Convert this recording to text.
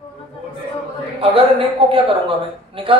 अगर नेक को क्या करूंगा मैं? निकाल।